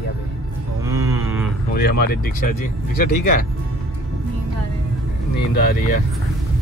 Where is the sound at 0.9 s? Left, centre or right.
Centre.